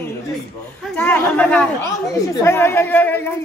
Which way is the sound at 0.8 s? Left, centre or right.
Centre.